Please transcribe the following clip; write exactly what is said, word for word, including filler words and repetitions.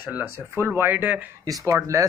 माशाल्लाह से full white है, स्पॉटलेस।